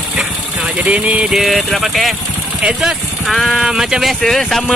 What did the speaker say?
Jadi ni dia telah pakai exhaust macam biasa, sama.